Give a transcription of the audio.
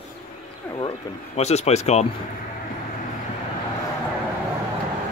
Yeah, we're open. What's this place called?